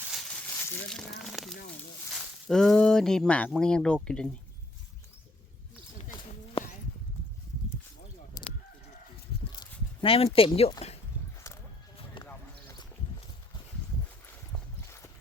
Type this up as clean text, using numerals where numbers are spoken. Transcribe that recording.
เออ นี่หมากมันก็ยังดกอยู่เดี๋ยวนี้ ในมันเต็มอยู่